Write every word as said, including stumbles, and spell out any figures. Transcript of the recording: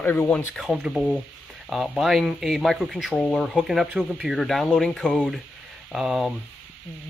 Everyone's comfortable uh, buying a microcontroller, hooking up to a computer, downloading code, um,